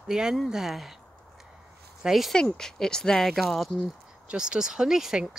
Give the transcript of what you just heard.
The end there. They think it's their garden, just as Hunny thinks